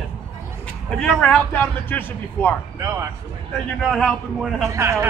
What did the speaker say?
Have you ever helped out a magician before? No, actually. Then you're not helping one out now.